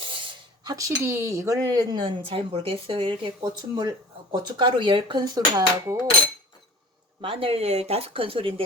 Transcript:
확실히 이거는 잘 모르겠어요. 이렇게 고춧가루 10큰술하고 마늘 5큰술인데.